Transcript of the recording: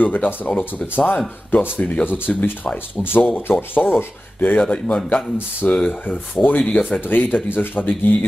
Das dann auch noch zu bezahlen, das finde ich also ziemlich dreist. Und so George Soros, der ja da immer ein ganz freudiger Vertreter dieser Strategie